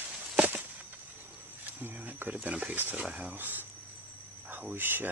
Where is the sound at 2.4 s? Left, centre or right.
Right.